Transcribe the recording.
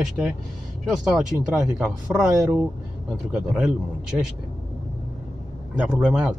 Și eu stau aici în trafic ca fraierul, pentru că Dorel muncește. Dar problema e alta.